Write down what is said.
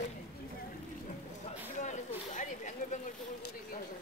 집안에서 쌀이 뱅글뱅글 돌고 다니지.